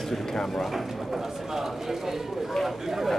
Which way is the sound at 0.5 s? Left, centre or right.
Centre.